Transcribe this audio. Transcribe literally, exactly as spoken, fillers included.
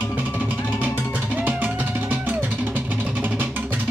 (no speech)